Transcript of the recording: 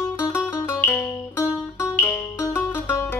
(no speech)